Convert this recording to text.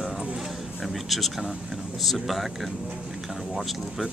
And we just kind of sit back and kind of watch a little bit.